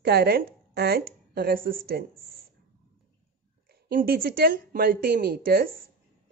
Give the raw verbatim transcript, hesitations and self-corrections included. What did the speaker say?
Current and resistance. In digital multimeters,